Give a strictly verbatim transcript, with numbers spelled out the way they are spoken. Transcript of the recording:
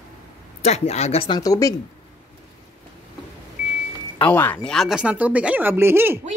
Tsa, niagas ng tubig. Awa, niagas ng tubig. Ayo, ablihi. Uy.